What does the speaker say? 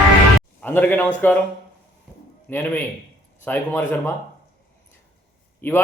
అందరికీ నమస్కారం. నేను మీ సాయి కుమార్ శర్మ. ఇవాళ.